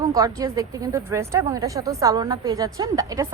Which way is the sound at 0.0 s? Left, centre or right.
Centre.